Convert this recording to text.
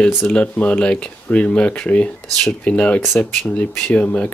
It's a lot more like real mercury. This should be now exceptionally pure mercury.